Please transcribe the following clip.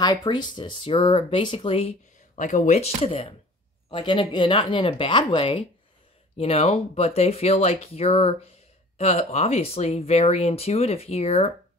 High Priestess. You're basically like a witch to them. Like not in a bad way, you know, but they feel like you're obviously very intuitive here.